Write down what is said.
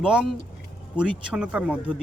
এবং পরিচ্ছন্নতার মধ্য দিয়ে।